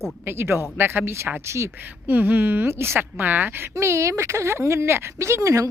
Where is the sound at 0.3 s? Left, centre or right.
Right.